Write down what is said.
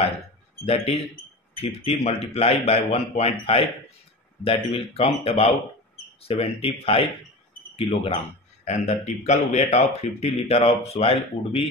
That is 50 multiplied by 1.5, that will come about 75 kilogram. And the typical weight of 50 liter of soil would be